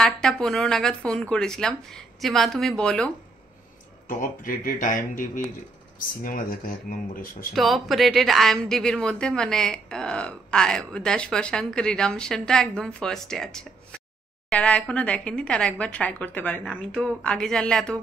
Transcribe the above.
8:15 নাগাদ ফোন করেছিলাম যে মা তুমি বলো। টপ রেটেড আইএমডিবির সিনেমা দেখা এক নম্বরে। টপ রেটেড আইএমডিবির মধ্যে মানে the Shawshank রিডেম্পশনটা একদম ফার্স্টে আছে। যারা এখনো দেখেননি তারা একবার ট্রাই করতে পারেন। আমি তো আগে জানলে এত।